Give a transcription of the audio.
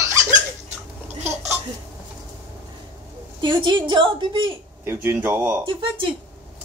調轉咗，BB。調轉咗喎。調翻轉。